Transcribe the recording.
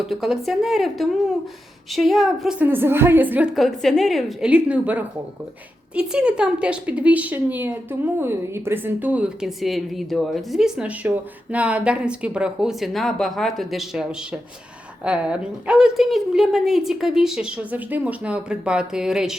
Колекціонерів, тому що я просто називаю зльот колекціонерів елітною барахолкою. І ціни там теж підвищені, тому і презентую в кінці відео. Звісно, що на Дарницькій барахолці набагато дешевше. Але тим і для мене і цікавіше, що завжди можна придбати речі.